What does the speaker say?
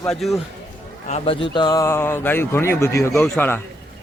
આ બાજુ તો ગાયું ઘણી બધી હોય ગૌશાળા.